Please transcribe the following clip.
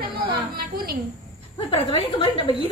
Mau warna kuning. Wah, peraturannya kemarin ndak begitu.